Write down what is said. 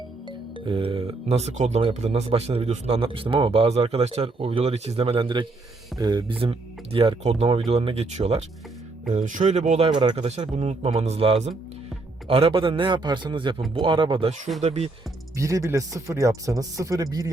Nasıl kodlama yapılır, nasıl başlanır videosunda anlatmıştım ama bazı arkadaşlar o videoları hiç izlemeden direkt bizim diğer kodlama videolarına geçiyorlar. Şöyle bir olay var arkadaşlar, bunu unutmamanız lazım. Arabada ne yaparsanız yapın, bu arabada şurada bir biri bile sıfır yapsanız, sıfırı bir.